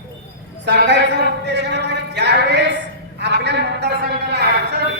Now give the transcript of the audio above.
सांगायचा उद्देश आहे की ज्यावेळेस आपल्या मतदारसंघाला अडचण.